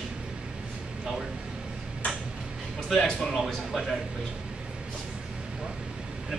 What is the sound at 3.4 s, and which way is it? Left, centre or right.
Speech, centre.